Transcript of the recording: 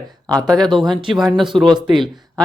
आता त्या दोघांची भांडणं सुरू असतील.